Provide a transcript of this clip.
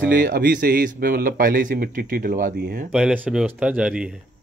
इसलिए अभी से ही इसमें मतलब पहले ही से मिट्टी उट्टी डलवा दी है। पहले से व्यवस्था जारी है।